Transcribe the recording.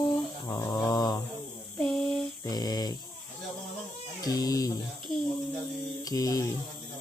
O. P. P. Q. Q. Q.